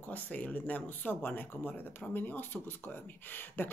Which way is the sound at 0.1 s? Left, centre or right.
Left.